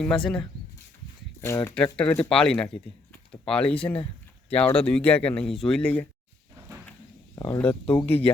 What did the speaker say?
એમાં છે ને ટ્રેક્ટરેથી પાળી નાખી હતી, તો પાળી છે ને ત્યાં અડદ ઉગ્યા કે નહીં જોઈ લઈએ. અડદ તો ઉગી ગયા.